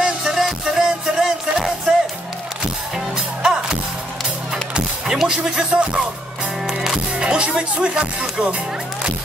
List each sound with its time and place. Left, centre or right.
0.0 s music: centre
4.7 s music: centre
7.2 s speech: right